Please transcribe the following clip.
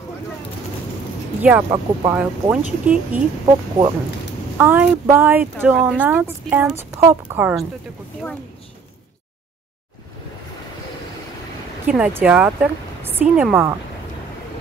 Я покупаю пончики и попкорн. I buy donuts and popcorn. Что ты купила? Кинотеатр, cinema.